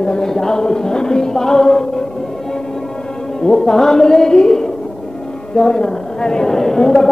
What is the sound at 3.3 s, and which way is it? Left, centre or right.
A woman's voice, centre.